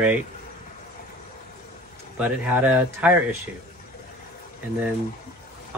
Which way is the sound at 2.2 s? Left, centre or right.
Centre.